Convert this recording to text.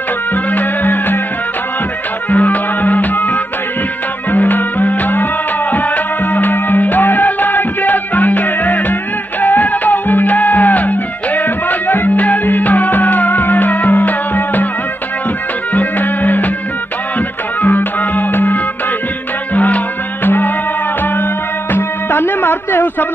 ताने मारते हैं सब।